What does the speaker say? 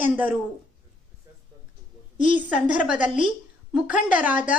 ಎಂದರು. ಈ ಸಂದರ್ಭದಲ್ಲಿ ಮುಖಂಡರಾದ.